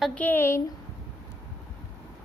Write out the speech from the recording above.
Again.